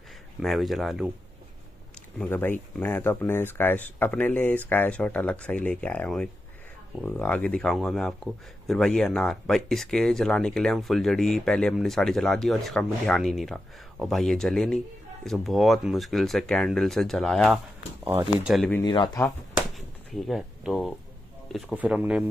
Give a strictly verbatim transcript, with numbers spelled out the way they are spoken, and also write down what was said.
मैं भी जला लूँ। मगर भाई मैं तो अपने स्काई अपने लिए स्काई शॉट अलग सा ही लेके आया हूँ एक, वो आगे दिखाऊंगा मैं आपको। फिर भाई ये अनार, भाई इसके जलाने के लिए हम फुलझड़ी पहले हमने सारी जला दी और इसका हमें ध्यान ही नहीं रहा, और भाई ये जले नहीं, इसे बहुत मुश्किल से कैंडल से जलाया और ये जल भी नहीं रहा था, ठीक है। तो इसको फिर हमने।